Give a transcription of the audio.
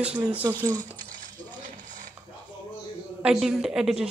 Seriously, so smooth. I didn't edit it.